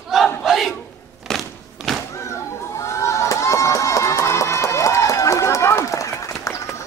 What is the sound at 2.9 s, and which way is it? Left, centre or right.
Music, left.